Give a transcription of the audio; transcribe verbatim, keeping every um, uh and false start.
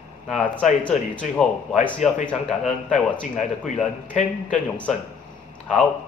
那在这里最后，我还是要非常感恩带我进来的贵人 Ken 跟永胜。好。